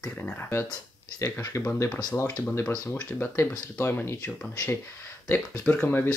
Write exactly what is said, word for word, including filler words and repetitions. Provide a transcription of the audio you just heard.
Tikrai nėra. Bet vis tiek kažkaip bandai prasilaužti, bandai prasimušti, bet tai bus rytoj, manyčiau, panašiai. Taip, nusipirkome viską.